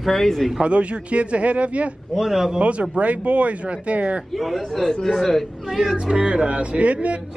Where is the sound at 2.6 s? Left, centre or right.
Right.